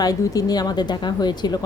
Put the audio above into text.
প্রায় 2-3 দিন আমাদের দেখা হয়েছিল।